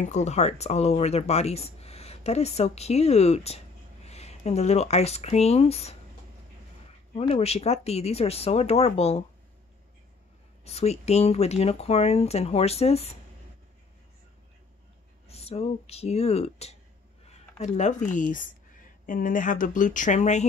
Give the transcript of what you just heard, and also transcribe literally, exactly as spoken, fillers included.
Sprinkled hearts all over their bodies. That is so cute. And the little ice creams. I wonder where she got these. These are so adorable. Sweet themed with unicorns and horses. So cute. I love these. And then they have the blue trim right here.